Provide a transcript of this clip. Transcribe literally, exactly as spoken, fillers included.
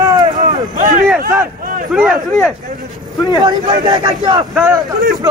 सुनिए सर, सुनिए सुनिए सुनिए।